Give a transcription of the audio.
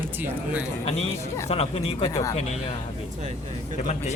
ที่ตรงไหน อันนี้สำหรับคืนนี้ก็จบแค่นี้ใช่ไหมครับพี่ ใช่ใช่ เดี๋ยวมันจะ